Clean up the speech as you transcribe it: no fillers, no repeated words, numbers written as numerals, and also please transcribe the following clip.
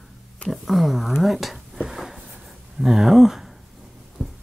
Yeah, all right. Now,